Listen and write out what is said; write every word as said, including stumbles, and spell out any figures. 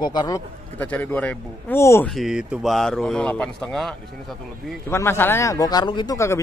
GoCar lu kita cari dua ribu. Wuh, itu baru. Delapan setengah, di sini satu lebih. Cuman masalahnya GoCar lu itu kagak bisa.